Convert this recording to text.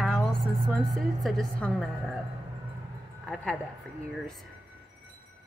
Towels and swimsuits. I just hung that up. I've had that for years.